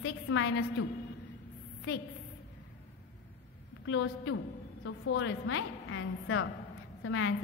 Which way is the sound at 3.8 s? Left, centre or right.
Left.